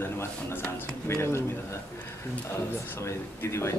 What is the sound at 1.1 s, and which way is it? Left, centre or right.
Speech, left.